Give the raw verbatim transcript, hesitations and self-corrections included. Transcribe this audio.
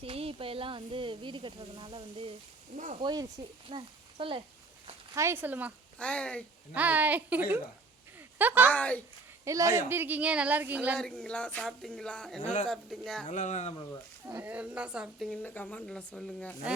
இப்போ எல்லாம் வந்து வீடு கட்டுறதுனால வந்து போயிருச்சு. என்ன சொல்லு, ஹாய் சொல்லுமா. Hi. Hi. Hi. எல்லாரும் எப்படி இருக்கீங்க? நல்லா இருக்கீங்களா? நல்லா இருக்கீங்களா? சாப்பிட்டீங்களா? என்ன சாப்பிட்டீங்க? நல்லா என்ன சாப்பிட்டீங்கன்னு கமெண்ட்ல சொல்லுங்க.